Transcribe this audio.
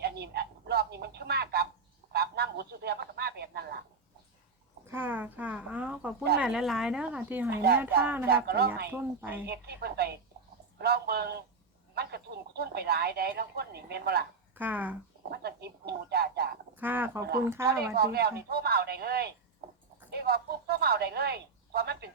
อันนี้รอบนี้มันคือมากลับน้ำบุตรสุเทือมันก็มาแบบนั้นล่ะ ค่ะค่ะเอาขอบคุณแม่หลายๆเด้อค่ะ ที่ให้แนวทางนะคะประหยัดทุนไป FC เพิ่นไปลองเบิงมันก็ทุนไปหลายได้ลางคนนี่แม่นบ่ล่ะ ค่ะ มันก็10คู่จ้าจ้า ค่ะ ขอบคุณค่ะ ถ้าเลข สวัสดี ออกแล้ว ค่ะ นี่โทรมาเอาได้เลยเลขออกปุ๊บโทรมาเอาได้เลยเพราะมันเป็น